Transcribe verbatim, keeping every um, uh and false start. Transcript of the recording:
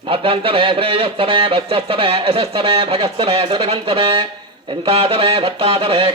భద్రంచ మే శ్రేయశ్చ మే వత్సశ్చ మే యశశ్చ మే భగశ్చ మే ద్రవిణంచ మే ఎంతాచ మే భర్తాచ మే.